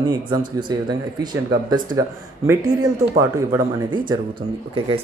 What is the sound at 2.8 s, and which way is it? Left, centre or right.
Speech, centre.